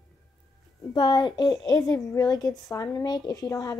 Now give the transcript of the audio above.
But it is a really good slime to make if you don't have